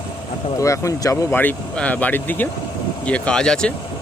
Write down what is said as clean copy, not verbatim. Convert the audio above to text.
তো এখন যাব বাড়ির দিকে, গিয়ে কাজ আছে।